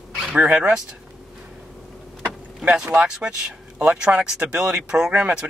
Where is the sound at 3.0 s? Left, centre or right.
Centre.